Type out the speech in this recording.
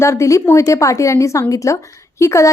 दिलीप मोहिते पाटील यांनी सांगितलं की.